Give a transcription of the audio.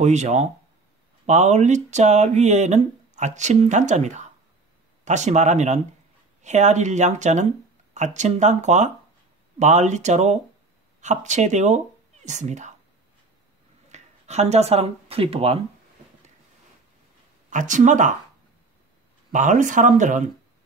보이죠? 마을 리자 위에는 아침 단자입니다. 다시 말하면 헤아릴 양자는 아침단과 마을 리자로 합체되어 있습니다. 한자사랑 풀이법은 아침마다 마을 사람들은